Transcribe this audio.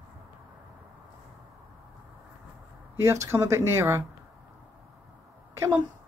You have to come a bit nearer. Come on.